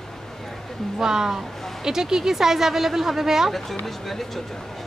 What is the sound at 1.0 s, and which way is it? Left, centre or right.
Speech, centre.